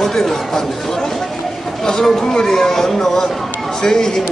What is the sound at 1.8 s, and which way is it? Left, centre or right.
Speech, centre.